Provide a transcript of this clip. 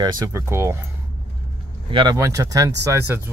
They're super cool. We got a bunch of tent sites as